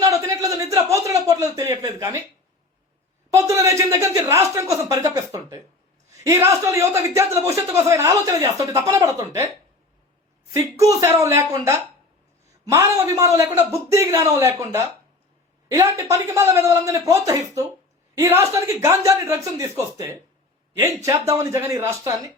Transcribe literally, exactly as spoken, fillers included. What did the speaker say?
తినట్లేదు, నిద్ర పోతున్నాడో పోవట్లేదు తెలియట్లేదు. కానీ పొద్దున లేచిన దగ్గర నుంచి రాష్ట్రం కోసం పరితపిస్తుంటే, ఈ రాష్ట్రంలో యువత విద్యార్థుల భవిష్యత్తు కోసం ఆయన ఆలోచన చేస్తుంటే, తపన పడుతుంటే, సిగ్గు శరం లేకుండా, మానవ విమానం లేకుండా, బుద్ధి జ్ఞానం లేకుండా ఇలాంటి పనికి మాల విధవలందరినీ ప్రోత్సహిస్తూ ఈ రాష్ట్రానికి గాంజాని డ్రగ్స్ తీసుకొస్తే ఏం చేద్దామని జగన్ ఈ రాష్ట్రాన్ని?